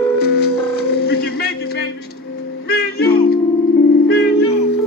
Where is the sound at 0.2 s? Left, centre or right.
Left.